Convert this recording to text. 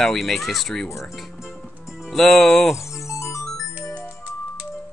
How we make history work. Hello?